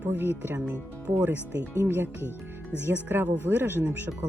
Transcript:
Повітряний, пористий і м'який, з яскраво вираженим шоколадним.